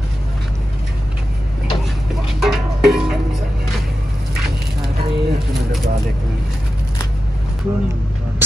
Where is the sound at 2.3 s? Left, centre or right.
Centre.